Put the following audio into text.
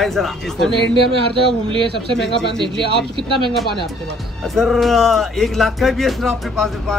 Sir. हमने India में हर जगह घूम लिए, सबसे महंगा पान देख लिया। आप कितना महंगा पान है आपके पास? सर 1 लाख का भी है सर आपके पास।